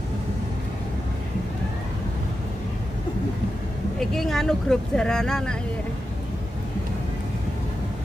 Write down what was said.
Iki nganu grup jaranan iki.